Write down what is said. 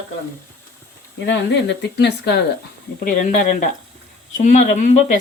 இதை வந்து இந்த திக்னஸ்க்காக இப்படி ரெண்டாக ரெண்டாக சும்மா ரொம்ப.